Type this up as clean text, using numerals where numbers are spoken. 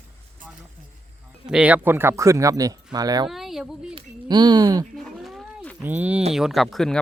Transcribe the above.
นี่ครับคนขับขึ้นครับนี่มาแล้ว ไม่อย่าบูบี้ อืม ไม่ได้ นี่คนขับขึ้นครับ